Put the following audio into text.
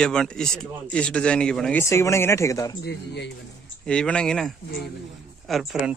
ये इस डिजाइन की बनेगी, इससे की बनेगी ना ठेकेदार? जी जी, यही बनेगी, यही बनेगी ना, यही बनेगी। और फ्रंट।